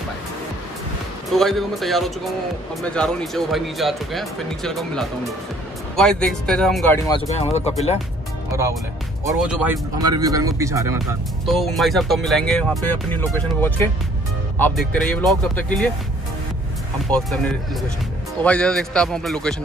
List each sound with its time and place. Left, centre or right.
1.3 s speech: centre
7.2 s speech: centre
9.3 s speech: centre
17.1 s speech: centre